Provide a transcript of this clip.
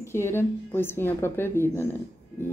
Siqueira pôs fim à própria vida, né?